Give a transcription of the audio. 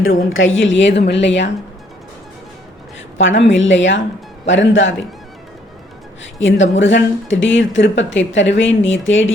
உன் கையில் ஏதும் இல்லையா? பணம் இல்லையா? வருந்தாதே. இந்த முருகன் திடீர் திருப்பத்தை தருவேன். நீ தேடி.